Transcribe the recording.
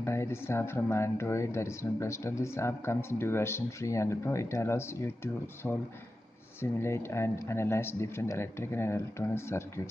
Buy this app from Android, that is from Play Store. This app comes into version free and pro. It allows you to solve, simulate and analyze different electrical and electronic circuits.